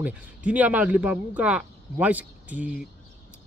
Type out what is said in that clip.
တယ်။ဒီနေရာမှာလီဗာပူးက White ဒီ